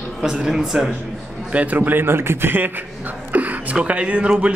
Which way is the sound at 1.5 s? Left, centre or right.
Right.